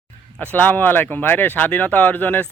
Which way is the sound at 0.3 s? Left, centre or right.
Left.